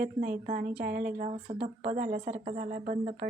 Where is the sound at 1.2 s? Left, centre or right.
Right.